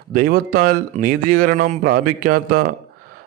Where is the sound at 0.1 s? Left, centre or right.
Right.